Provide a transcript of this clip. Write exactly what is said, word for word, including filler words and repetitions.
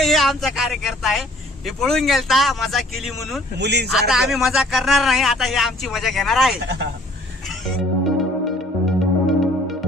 हे आमचा कार्यकर्ता आहे, हे पळून गेलता मजा केली म्हणून. मुलींसारखं. आता आम्ही मजा करणार नाही, आता हे आमची मजा घेणार आहे.